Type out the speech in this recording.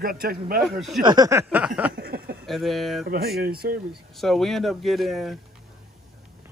Got to text me back or shit. And then I ain't got any service. So we end up getting.